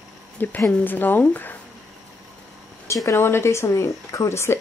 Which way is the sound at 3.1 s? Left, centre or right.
Left.